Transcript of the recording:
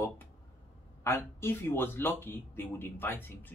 And if he was lucky, they would invite him to